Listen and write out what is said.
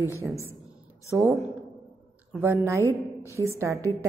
So one night she started.